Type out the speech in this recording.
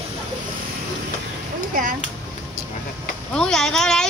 Uống trà. Uống dài coi đây.